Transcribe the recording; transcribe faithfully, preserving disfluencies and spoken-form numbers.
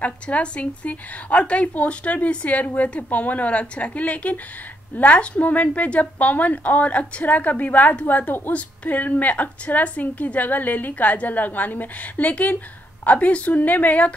अक्षरा सिंह थी और कई पोस्टर भी शेयर हुए थे पवन और अक्षरा के। लेकिन लास्ट मोमेंट पे जब पवन और अक्षरा का विवाद हुआ तो उस फिल्म में अक्षरा सिंह की जगह ले ली काजल राघवानी में। लेकिन अभी सुनने में यह।